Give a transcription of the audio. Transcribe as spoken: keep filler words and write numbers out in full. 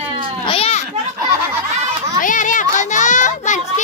Oya! Oya, ari ako no! Mansky!